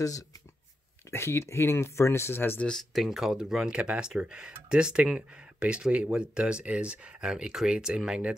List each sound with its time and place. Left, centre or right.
1.1 s speech: left
2.6 s speech: centre